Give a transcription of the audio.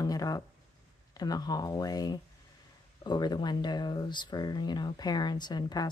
It up in the hallway over the windows for, you know, parents and